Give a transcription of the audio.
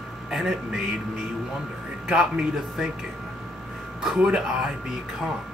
And it made me wonder. It got me to thinking, could I become